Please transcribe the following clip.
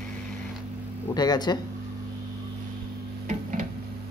উঠে গেছে।